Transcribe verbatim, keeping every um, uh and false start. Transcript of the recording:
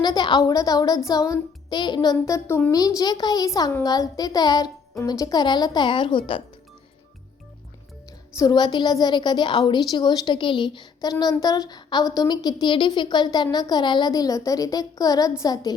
ते आवडत आवडत जाऊन ते नंतर तुम्ही जे काही सांगाल ते तयार म्हणजे करायला तयार होतात. सुरुवातीला जर एखादी आवडीची गोष्ट केली तर नंतर अहो तुम्ही कितीही डिफिकल्ट त्यांना करायला दिलं तरी ते करत जातील.